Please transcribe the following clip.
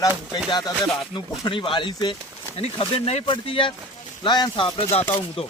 સુકાઈ જતા હતા, રાતનું પાણી વાળી છે, એની ખબર નહીં પડતી યાર. લા એમ સાપરે જાતા હું તો.